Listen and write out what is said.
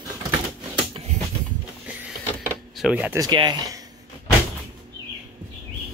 So we got this guy.